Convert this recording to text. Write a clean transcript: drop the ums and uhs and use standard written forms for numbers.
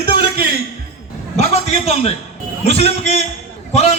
హిందువులకి భగవద్గీత ఉంది, ముస్లింకి ఖురాన్.